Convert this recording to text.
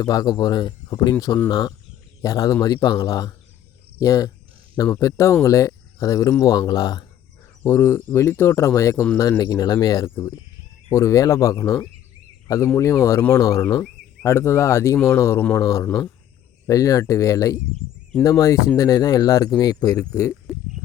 பார்க்க போகிறேன் அப்படின்னு சொன்னால் யாராவது மதிப்பாங்களா? ஏன் நம்ம பெற்றவங்களே அதை விரும்புவாங்களா? ஒரு வெளித்தோற்ற மயக்கம் தான் இன்றைக்கி நிலைமையா இருக்குது. ஒரு வேலை பார்க்கணும், அது மூலிமா வருமானம் வரணும், அடுத்ததாக அதிகமான வருமானம் வரணும், வெளிநாட்டு வேலை, இந்த மாதிரி சிந்தனை தான் எல்லாருக்குமே இப்போ இருக்குது.